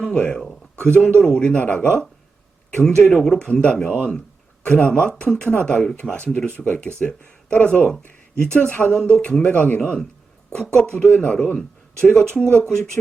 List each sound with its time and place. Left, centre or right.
0.0 s a sound: centre
1.2 s speech: left
3.1 s speech: centre; by 8.6 s left
8.8 s speech: centre
9.0 s speech: centre
9.8 s speech: centre